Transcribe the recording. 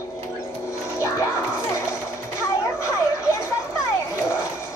Higher, higher, pants on fire!